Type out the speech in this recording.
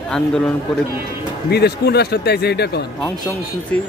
আন্দোলন করে। বিদেশ কোন রাষ্ট্রতে আইছে এটা কোন? অং সান সুচি।